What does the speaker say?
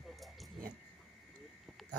Yan.